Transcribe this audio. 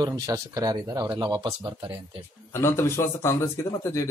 ಶಾಸಕರು ಯಾರಿದ್ದಾರೆ ಅವರೆಲ್ಲ ವಾಪಸ್ ಬರ್ತಾರೆ ಅಂತ ಹೇಳಿ ಅನ್ನುವಂಥ ವಿಶ್ವಾಸ ಕಾಂಗ್ರೆಸ್ಗಿದೆ ಮತ್ತೆ.